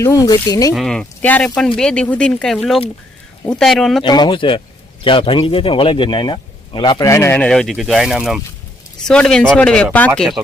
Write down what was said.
Lung હતી નહીં? ત્યારે પણ 2 દી સુધી કઈ વ્લોગ ઉતાર્યો નતો. એમાં શું છે કે આ ભાંગી ગયો છે ને, વળે ગઈ નાના, એટલે આપણે એને એને રહેવા દીધું, કીધું આને આમ આમ છોડવે ને છોડવે પાકે. તો.